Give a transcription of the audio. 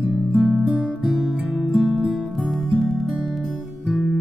(no speech)